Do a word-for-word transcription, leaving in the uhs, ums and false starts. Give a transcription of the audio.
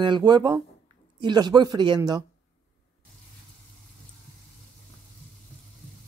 El huevo y los voy friendo.